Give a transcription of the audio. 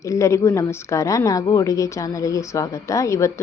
ಎಲ್ಲರಿಗೂ ನಮಸ್ಕಾರ. ನಾಗು ಅಡುಗೆ ಚಾನಲ್ಗೆ ಸ್ವಾಗತ. ಇವತ್ತು.